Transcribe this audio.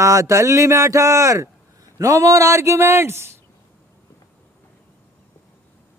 తల్లి matter, no more arguments.